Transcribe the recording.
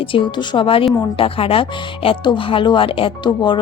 যেহেতু সবারই মনটা খারাপ, এত ভালো আর এত বড়।